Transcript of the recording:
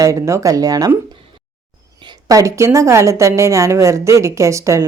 ആയിരുന്നു കല്യാണം. പഠിക്കുന്ന കാലത്ത് തന്നെ ഞാൻ വെറുതെ ഇരിക്കാൻ ഇഷ്ടമുള്ള.